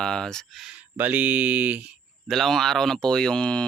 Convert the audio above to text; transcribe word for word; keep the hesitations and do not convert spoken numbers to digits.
Bali, dalawang araw na po yung